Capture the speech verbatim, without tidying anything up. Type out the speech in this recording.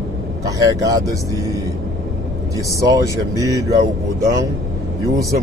Carregadas de, de soja, milho, algodão, e usa.